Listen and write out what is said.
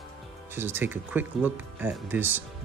Just to take a quick look at this